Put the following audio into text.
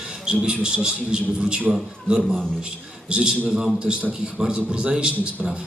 Żebyśmy szczęśliwi, żeby wróciła normalność. Życzymy Wam też takich bardzo prozaicznych spraw.